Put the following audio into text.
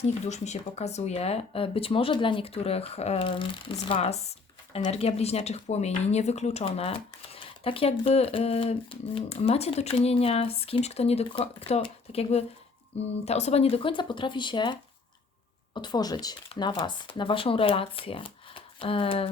Dusz mi się pokazuje. Być może dla niektórych z Was energia bliźniaczych płomieni, niewykluczone. Tak jakby macie do czynienia z kimś, kto tak jakby ta osoba nie do końca potrafi się otworzyć na Was, na Waszą relację.